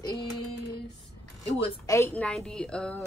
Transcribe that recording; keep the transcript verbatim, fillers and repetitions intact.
Is it was eight ninety. Uh.